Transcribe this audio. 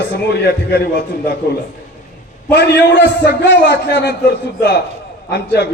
समोर या ठिकाणी वाचून दाखवलं. पण एवढं सगळं वाचल्यानंतर सुद्धा आमच्या.